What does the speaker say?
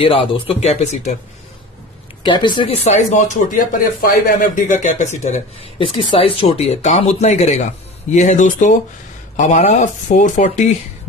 ये रहा दोस्तों कैपेसिटर। कैपेसिटर की साइज बहुत छोटी है, पर ये 5 MFD का कैपेसिटर है, इसकी साइज छोटी है, काम उतना ही करेगा। ये है दोस्तों हमारा 440।